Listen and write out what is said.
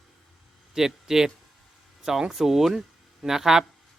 7720 นะครับ